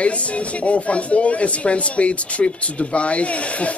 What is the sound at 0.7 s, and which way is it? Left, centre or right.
Speech, left.